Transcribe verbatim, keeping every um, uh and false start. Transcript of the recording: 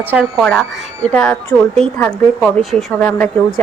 করা, এটা চলতেই থাকবে, কবে শেষ হবে আমরা কেউ।